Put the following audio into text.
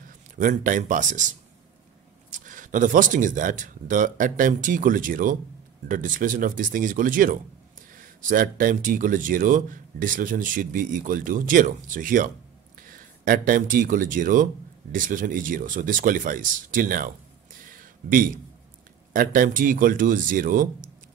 When time passes. Now the first thing is that at time t equal to 0, the displacement of this thing is equal to 0. So at time t equal to 0, displacement should be equal to 0. So here, at time t equal to 0, displacement is 0. So this qualifies till now. B, at time t equal to 0,